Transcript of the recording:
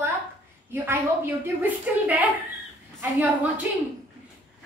Up. I hope YouTube is still there and you're watching.